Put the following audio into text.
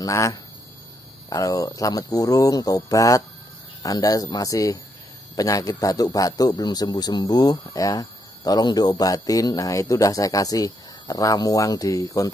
Nah, kalau Slamet Kurung, tobat, Anda masih penyakit batuk-batuk belum sembuh-sembuh ya, tolong diobatin. Nah, itu udah saya kasih ramuan di konten.